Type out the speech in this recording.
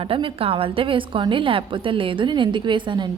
మీరు కావాలంటే వేసుకోండి, లేకపోతే లేదు. నేను ఎందుకు వేసానంటే